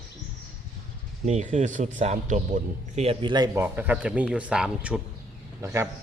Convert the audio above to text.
นี่คือชุด 3 ตัวบนคือแอดวิไลบอกนะครับ จะมีอยู่ 3 ชุดนะครับ